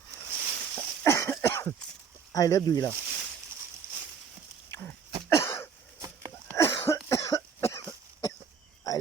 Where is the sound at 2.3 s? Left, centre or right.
Left.